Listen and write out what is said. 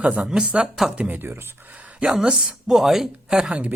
Kazanmışsa takdim ediyoruz. Yalnız bu ay herhangi bir